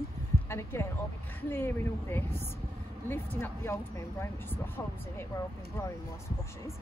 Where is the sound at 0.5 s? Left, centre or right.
Centre.